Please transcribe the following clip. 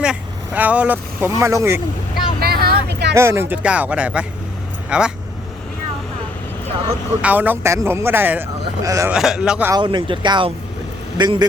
ไหมเอารถผมมาลงอีก แม่คะมีการ เออ 1.9 ก็ได้ไป เอาปะ ไม่เอาค่ะ เอาน้องแตนผมก็ได้แล้วก็เอา 1.9 ดึงดึง